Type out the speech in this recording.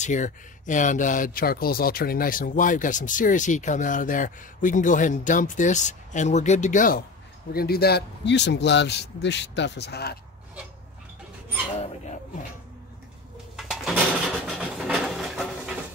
Here, and charcoal's all turning nice and white. We've got some serious heat coming out of there. We can go ahead and dump this, and we're good to go. We're going to do that. Use some gloves. This stuff is hot. There we go.